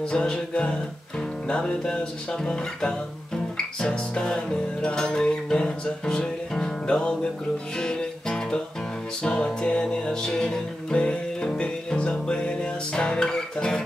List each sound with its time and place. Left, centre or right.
0.0 s music: centre